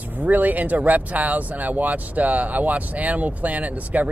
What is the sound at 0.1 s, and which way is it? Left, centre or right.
Speech, right.